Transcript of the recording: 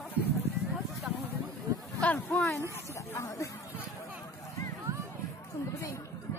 Kal puai.